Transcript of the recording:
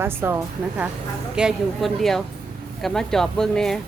ป้าซอนะคะ แกอยู่คนเดียว ก็มาจอบเบิ่งแน่